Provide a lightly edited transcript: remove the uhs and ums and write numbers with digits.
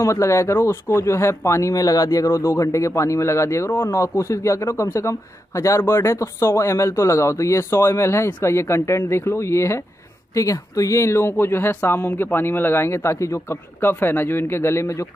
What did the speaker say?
मत लगाया करो, उसको जो है पानी में लगा दिया करो, 2 घंटे के पानी में लगा दिया करो। और कोशिश किया करो कम से कम 1000 बर्ड है तो 100 ml तो लगाओ। तो ये 100 ml है, इसका ये कंटेंट देख लो, ये है, ठीक है। तो ये इन लोगों को जो है शाम उम के पानी में लगाएंगे ताकि जो कफ है ना, जो इनके गले में जो